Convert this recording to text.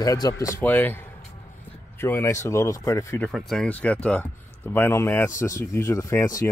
Heads-up display. It's really nicely loaded with quite a few different things. Got the vinyl mats. These are the fancy